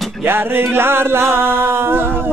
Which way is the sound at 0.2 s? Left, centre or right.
Right.